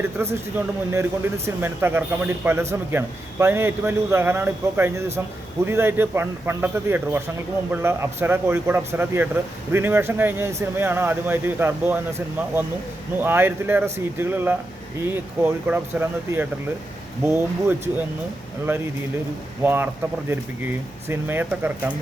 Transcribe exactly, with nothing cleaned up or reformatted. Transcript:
ചരിത്രം സൃഷ്ടിച്ചുകൊണ്ട് മുന്നേറിക്കൊണ്ടിരുന്ന സിനിമേനെ തകർക്കാൻ വേണ്ടി പലരും ശ്രമിക്കുകയാണ്. അപ്പോൾ അതിന് ഏറ്റവും വലിയ ഉദാഹരണമാണ് ഇപ്പോൾ കഴിഞ്ഞ ദിവസം പുതിയതായിട്ട് പണ്ടത്തെ തിയേറ്റർ, വർഷങ്ങൾക്ക് മുമ്പുള്ള അപ്സര, കോഴിക്കോട് അപ്സര തിയേറ്റർ റിനോവേഷൻ കഴിഞ്ഞ സിനിമയാണ് ആദ്യമായിട്ട് ടർബോ എന്ന സിനിമ വന്നു. ആയിരത്തിലേറെ സീറ്റുകളുള്ള ഈ കോഴിക്കോട് അപ്സര എന്ന തിയേറ്ററിൽ ബോംബ് വെച്ചു എന്ന് ഉള്ള രീതിയിലൊരു വാർത്ത പ്രചരിപ്പിക്കുകയും സിനിമയെ തകർക്കാൻ.